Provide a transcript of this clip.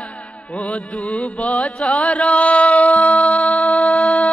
ও 2 বছর।